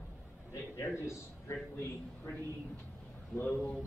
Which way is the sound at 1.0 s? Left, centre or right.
Left.